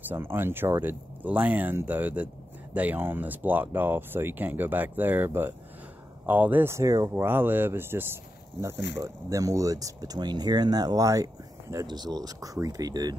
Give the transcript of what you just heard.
Some uncharted land, though, that they own that's blocked off, so you can't go back there. But all this here where I live is just nothing but them woods between here and that light. That just looks creepy, dude.